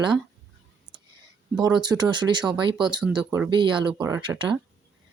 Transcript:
বড় ছোটো আসলে সবাই পছন্দ করবে এই আলু পরোটাটা।